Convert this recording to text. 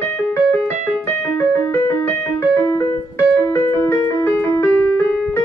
(no speech)